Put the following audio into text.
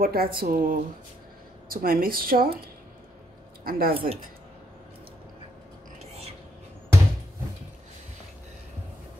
Water to my mixture, and that's it.